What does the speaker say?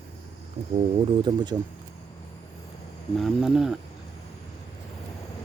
โอ้โห ดูท่านผู้ชม น้ำนั้นน่ะ